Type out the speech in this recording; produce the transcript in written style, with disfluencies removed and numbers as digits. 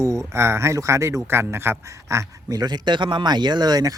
ให้ลูกค้าได้ดูกันนะครับอ่ะมีรถแทรกเตอร์เข้ามาใหม่เยอะเลยนะ